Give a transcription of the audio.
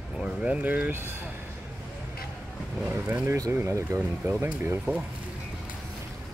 More vendors. More vendors. Ooh, another government building. Beautiful.